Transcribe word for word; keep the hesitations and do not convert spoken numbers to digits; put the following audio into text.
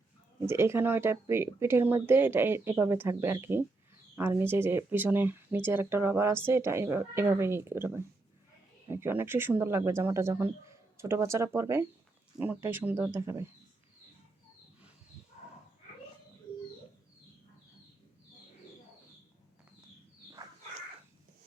যে এখানেও এটা পিঠের মধ্যে এটা এভাবে থাকবে আর কি। আর নিচে যে পিছনে নিচে আর একটা রবার আছে, এটা এভাবেই করবে আর কি। অনেকটাই সুন্দর লাগবে জামাটা, যখন ছোটো বাচ্চারা পরবে অনেকটাই সুন্দর দেখাবে।